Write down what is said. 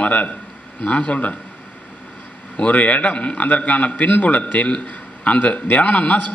வராது. நான் சொல்கிறேன், ஒரு இடம் அதற்கான பின்புலத்தில் அந்த தியானம்னா.